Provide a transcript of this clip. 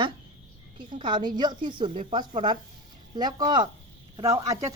ขี้ค้างคาวนี่เยอะที่สุดเลยฟอสฟอรัส แล้วก็ เราอาจจะ